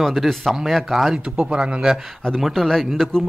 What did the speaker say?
வந்துட்டு செம்மையாக காரி துப்ப போகிறாங்கங்க. அது மட்டும் இல்லை, இந்த குடும்பம்.